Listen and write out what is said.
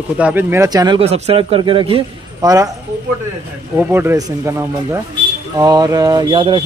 खुदा हाफिज़। मेरा चैनल को सब्सक्राइब करके रखिए और ओप्पो ड्रेस इनका नाम बनता है। और याद रखिए।